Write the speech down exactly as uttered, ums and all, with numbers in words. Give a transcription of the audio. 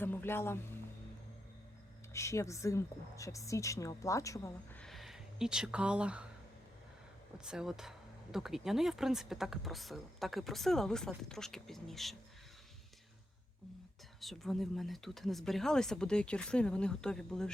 Замовляла ще взимку, ще в січні оплачувала і чекала оце от до квітня. Ну, я, в принципі, так і просила. Так і просила вислати трошки пізніше. От, щоб вони в мене тут не зберігалися, бо деякі рослини вони готові були вже.